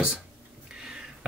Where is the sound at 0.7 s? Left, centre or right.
Centre.